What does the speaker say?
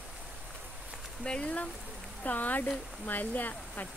വെള്ളം, കാട്, മല,